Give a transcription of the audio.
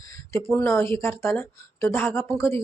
ते पुन्हा हे करताना तो धागा पण कधी.